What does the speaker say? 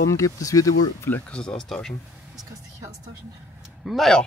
Gibt. Das wird ja wohl, vielleicht kannst du das austauschen. Das kannst du sicher austauschen. Naja.